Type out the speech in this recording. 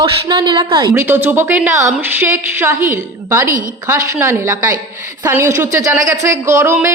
খাসনান এলাকায়। মৃত যুবকের নাম শেখ শাহিল, বাড়ি খাসনান এলাকায়। স্থানীয় সূত্রে জানা গেছে, গরমের